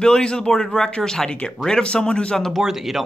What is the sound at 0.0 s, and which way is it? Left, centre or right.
Speech, centre.